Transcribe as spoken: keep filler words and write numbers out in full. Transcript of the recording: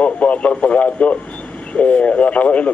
Waa barbaqaado la rabo in.